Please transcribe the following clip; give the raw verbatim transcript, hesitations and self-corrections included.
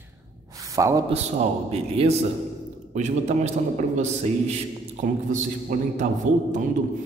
Fala pessoal, beleza? Hoje eu vou estar mostrando para vocês como que vocês podem estar voltando.